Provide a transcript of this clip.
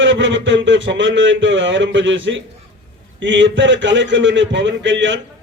ప్రభుత్వంతో సమన్వయంతో వ్యవహరింపజేసి ఈ ఇద్దరు కలయికలోని పవన్ కళ్యాణ్.